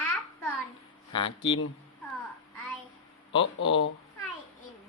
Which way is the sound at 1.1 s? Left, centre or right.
Centre.